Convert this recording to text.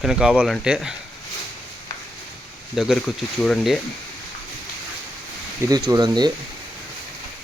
కావాలంటే దగ్గరకు వచ్చి చూడండి. ఇది చూడండి.